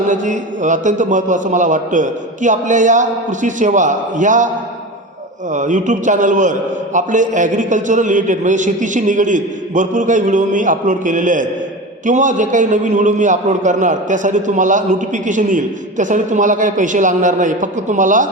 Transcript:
सांगण्याची अत्यंत महत्त्वाचं मला वाटतं की आपल्या या कृषी सेवा ह्या यूट्यूब चॅनलवर आपले ॲग्रिकल्चरल रिलेटेड, म्हणजे शेतीशी निगडीत भरपूर काही व्हिडिओ मी अपलोड केलेले आहेत किंवा जे काही नवीन व्हिडिओ मी अपलोड करणार त्यासाठी तुम्हाला नोटिफिकेशन येईल. त्यासाठी तुम्हाला काही पैसे लागणार नाही, फक्त तुम्हाला.